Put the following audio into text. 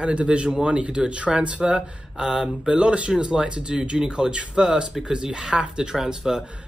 And a Division I, you could do a transfer, but a lot of students like to do junior college first because you have to transfer.